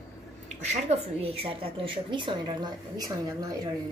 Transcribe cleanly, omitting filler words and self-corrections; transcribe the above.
A sárgafülű ékszerteknősök viszonylag nagyra nőnek.